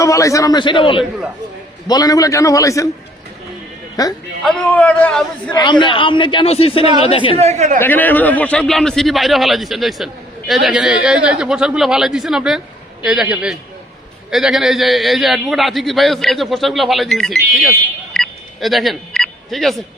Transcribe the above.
ফালাইছেন আপনি সেটা বলেন, বলেন এগুলো কেন ফালাইছেন? হ্যাঁ, আপনি কেন ছিঁড়ছেন এগুলো? দেখেন দেখেন এই পোস্টারগুলো আপনি সিঁড়ি বাইরে ফালাই দিচ্ছেন, দেখছেন? এই দেখেন, এই যে পোস্টারগুলো ফালাই দিচ্ছেন আপনি, এই দেখেন, এই দেখেন, এই যে অ্যাডভোকেট আতিক ভাই এই যে পোস্টারগুলো ফালাই দিয়েছি, ঠিক আছে? এই দেখেন, ঠিক আছে।